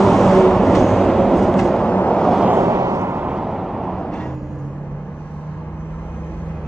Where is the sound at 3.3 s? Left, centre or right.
Centre.